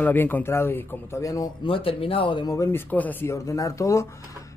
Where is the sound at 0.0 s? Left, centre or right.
Centre.